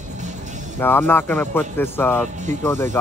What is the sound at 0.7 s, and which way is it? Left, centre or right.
Speech, centre.